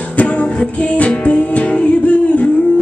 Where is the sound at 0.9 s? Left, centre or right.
Left.